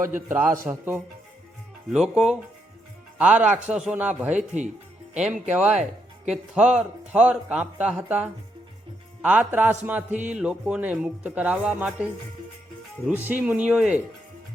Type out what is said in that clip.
જ ત્રાસ હતો. લોકો આ રાક્ષસોના ભયથી એમ કહેવાય કે થર થર કાંપતા હતા. આ ત્રાસમાંથી લોકોને મુક્ત કરાવવા માટે ઋષિ મુનિઓએ